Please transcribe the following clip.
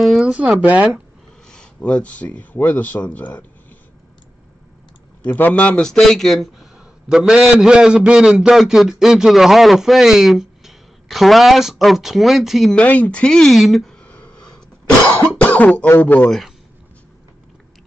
That's not bad. Let's see where the Suns at. If I'm not mistaken, the man has been inducted into the Hall of Fame, class of 2019. Oh boy.